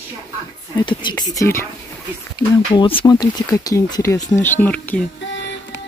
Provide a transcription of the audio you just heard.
Это текстиль. Ну вот, смотрите, какие интересные шнурки.